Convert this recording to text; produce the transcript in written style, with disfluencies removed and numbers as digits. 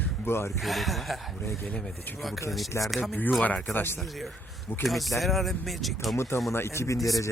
Bu arkeologlar buraya gelemedi çünkü bu kemiklerde büyü var arkadaşlar. Bu kemikler tamı tamına 2000 derece.